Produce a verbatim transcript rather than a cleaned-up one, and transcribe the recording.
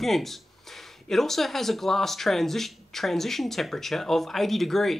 Fumes. It also has a glass transi- transition temperature of eighty degrees.